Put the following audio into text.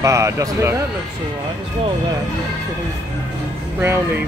Bad, doesn't it? That looks all right as well, that sort of brownie.